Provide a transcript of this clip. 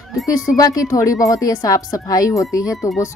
क्योंकि सुबह की थोड़ी बहुत ये साफ़ सफाई होती है तो वो।